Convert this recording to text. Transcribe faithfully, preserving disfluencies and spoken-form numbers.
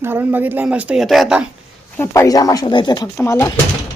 घालून बघितलंय, मस्त येतोय. आता आता पैजामा शोधायचा आहे फक्त मला.